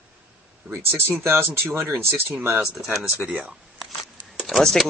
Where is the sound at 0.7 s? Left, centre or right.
Right.